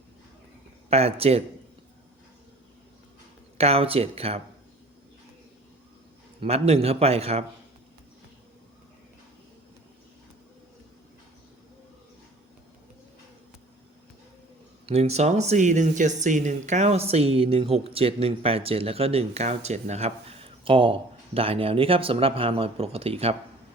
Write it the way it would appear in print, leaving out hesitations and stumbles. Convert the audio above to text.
87 97 ครับ มัด1เข้าไปครับ 1 2 4 1 7 4 1 9 4 1 6 7 1 8 7 แล้วก็ 197 นะครับ ก็ได้แนวนี้ครับสำหรับฮานอยปกติครับ